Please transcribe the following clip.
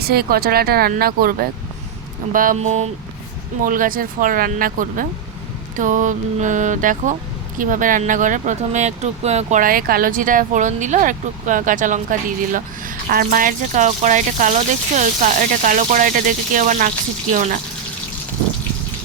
সেই কচড়াটা রান্না করবে বা মোল গাছের ফল রান্না করবে। তো দেখো কিভাবে রান্না করে। প্রথমে একটু কড়াইয়ে কালো জিরা ফোড়ন দিল আর একটু কাঁচা লঙ্কা দিয়ে দিল। আর মায়ের যে কড়াইটা কালো দেখছো, এটা কালো কড়াইটা দেখে কেউ আবার নাক সিটকিও না।